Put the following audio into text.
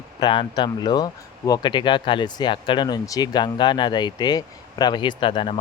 ప్రాంతంలో ఒకటిగా కలిసి అక్కడ నుంచి గంగా నది అయితే ప్రవహిస్తుంది.